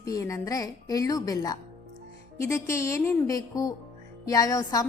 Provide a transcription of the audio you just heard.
ಏನಂದರೆ ಎಳ್ಳು ಬೆಲ್ಲ. ಇದಕ್ಕೆ ಏನೇನು ಬೇಕು, ಯಾವ್ಯಾವ.